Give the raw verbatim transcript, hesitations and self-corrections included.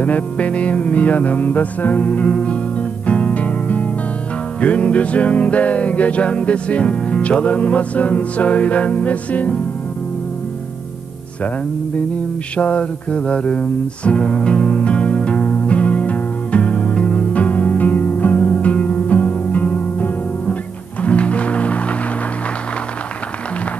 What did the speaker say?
Hep benim yanımdasın. Gündüzümde gecemdesin, çalınmasın söylenmesin. Sen benim şarkılarımsın.